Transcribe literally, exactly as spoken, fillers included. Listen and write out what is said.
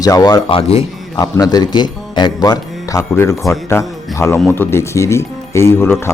যাওয়ার আগে আপনাদেরকে একবার ঠাকুরের ঘরটা ভালো মতো দেখিয়ে দিই। এই হলো।